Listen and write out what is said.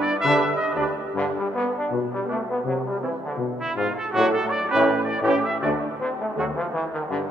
(no speech)